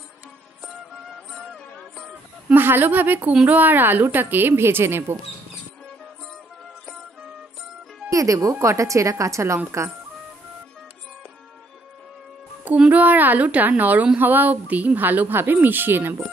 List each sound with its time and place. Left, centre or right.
2.5 s a woman's voice: right
8.1 s a woman's voice: right
12.6 s speech: right
12.9 s speech: right